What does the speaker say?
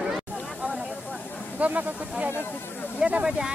यतापट्टि।